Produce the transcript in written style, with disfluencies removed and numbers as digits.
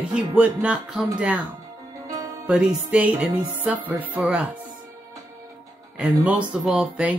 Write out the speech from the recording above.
He would not come down, but he stayed and he suffered for us. And most of all, thank